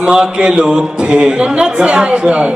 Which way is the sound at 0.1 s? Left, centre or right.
Right.